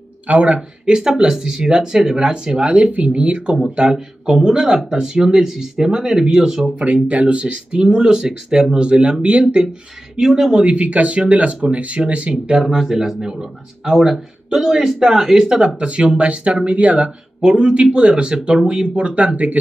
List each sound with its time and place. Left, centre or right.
0.3 s speech: right
0.8 s speech: centre
6.8 s speech: right
10.1 s speech: centre
10.6 s speech: right
12.5 s speech: centre; by 19.6 s right